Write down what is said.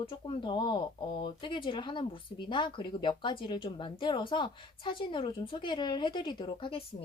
조금 더 뜨개질을 하는 모습이나 그리고 몇 가지를 좀 만들어서 사진으로 좀 소개를 해드리도록 하겠습니다.